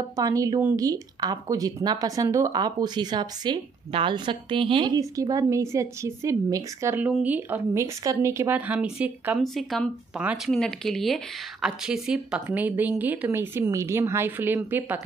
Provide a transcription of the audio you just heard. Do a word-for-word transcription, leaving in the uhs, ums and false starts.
पानी लूँगी, आपको जितना पसंद हो आप उस हिसाब से डाल सकते हैं। फिर इसके बाद मैं इसे अच्छे से मिक्स कर लूँगी और मिक्स करने के बाद हम इसे कम से कम पाँच मिनट के लिए अच्छे से पकने देंगे। तो मैं इसे medium high flame पे पकने।